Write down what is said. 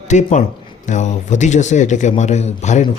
તે પણ વધી જશે, એટલે કે અમારે ભારે નુકસાન.